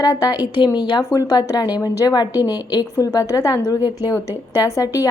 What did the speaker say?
तर आता इथे मी या फुलपात्राने म्हणजे वाटीने एक फुलपात्र तांदूळ घेतले होते. त्यासाठी.